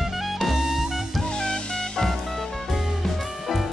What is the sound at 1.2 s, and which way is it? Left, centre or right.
Music, centre.